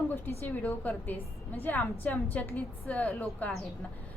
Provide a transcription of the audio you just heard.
गोष्टीचे व्हिडिओ करतेस, म्हणजे आमच्या आमच्यातलीच लोकं आहेत ना.